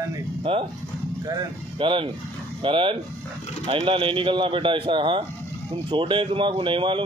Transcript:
हाँ? करण करण करण, आइंदा नहीं निकलना बेटा ऐसा। हाँ, तुम छोटे हैं, तुम्हारे नहीं मालूम।